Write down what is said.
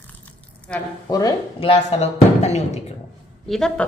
ஒரு கிளாஸ் அளவுக்கு தண்ணி ஊற்றிக்கிடுவோம். இதை இப்போ